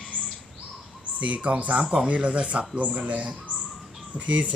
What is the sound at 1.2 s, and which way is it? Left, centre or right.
Speech, right.